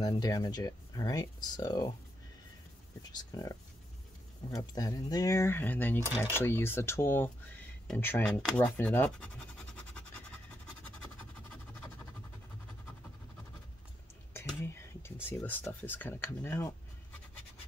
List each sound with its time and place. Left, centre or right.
0.0 s speech: centre
3.1 s speech: centre
4.6 s speech: centre
6.0 s speech: centre
6.3 s speech: centre
14.3 s speech: centre